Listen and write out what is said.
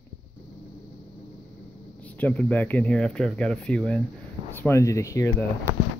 Just jumping back in here after I've got a few in. Just wanted you to hear the